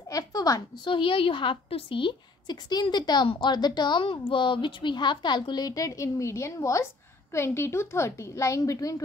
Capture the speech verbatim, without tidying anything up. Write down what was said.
F one. So here you have to see sixteenth term, or the term uh, which we have calculated in median was twenty to thirty, lying between.